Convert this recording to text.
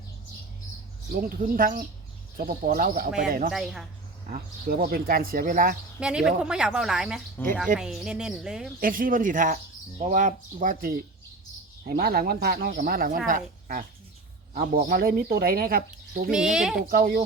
ลงทุนทั้ง สปป.ลาวก็เอาไปได้เนาะ แม่นได้ค่ะ เอาเพื่อบ่เป็นการเสียเวลา แม่นี่เป็นคนบ่อยากเว้าหลายไหม อยากให้เน้นๆเลย FC เพิ่นสิท่า เพราะว่าที่ให้มาหลังวันพระเนาะ ก็มาหลังวันพระ ใช่ อ่ะ เอาบอกมาเลย มีตัวใดแน่ครับ ตัววิ่งยังเป็นตัวเก่าอยู่